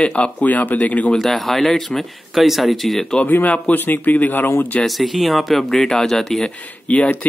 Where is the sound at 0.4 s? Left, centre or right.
Left.